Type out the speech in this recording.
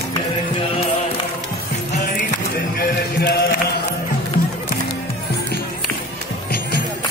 Hari.